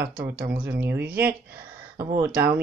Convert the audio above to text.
Завтра там уже мне уезжать. Вот, а у